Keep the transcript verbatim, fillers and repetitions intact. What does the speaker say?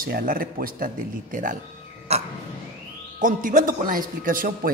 Sea la respuesta del literal A. Continuando con la explicación, pues.